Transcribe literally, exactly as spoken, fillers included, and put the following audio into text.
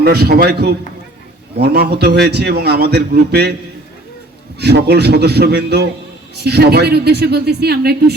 আমরা সবাই খুব মর্মাহত হয়েছি এবং আমাদের গ্রুপে সকল সদস্যবৃন্দ সবাই শিক্ষার্থীদের উদ্দেশ্যে বলতেছি, আমরা একটু।